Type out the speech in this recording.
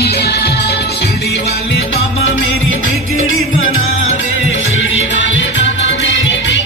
शिरडी वाले बाबा मेरी बिगड़ी बना दे। शिरडी वाले बाबा मेरी।